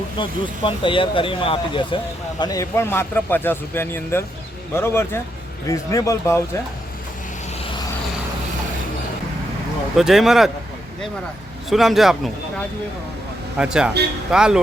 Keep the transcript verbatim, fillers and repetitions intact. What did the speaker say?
ફ્રૂટનો juice પણ તૈયાર કરીને આપી દેશે અને એ પણ માત્ર પચાસ રૂપિયાની અંદર, બરોબર છે? રિઝનેબલ ભાવ છે. તો જય મહારાજ. જય મહારાજ. શું નામ છે આપનું? રાજુ. અચ્છા, તો આ.